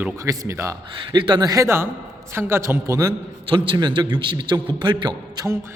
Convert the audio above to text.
하겠습니다. 일단은 해당 상가 점포는 전체 면적 62.98평, 총